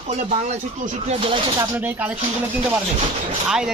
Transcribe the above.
করলে বাংলাদেশের 64 জেলায় থেকে আপনারা এই কালেকশনগুলো কিনতে পারবেন। আই।